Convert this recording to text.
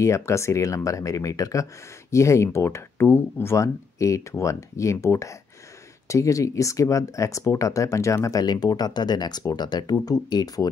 ये आपका serial number है मेरे मीटर का। ये है इंपोर्ट 2181, ये इंपोर्ट है, ठीक है जी। इसके बाद एक्सपोर्ट आता है, पंजाब में पहले इंपोर्ट आता है then export आता है 2284।